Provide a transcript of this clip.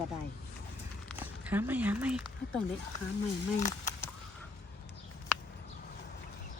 ก็ได้ หาใหม่หาใหม่ เขาต้องได้หาใหม่ใหม่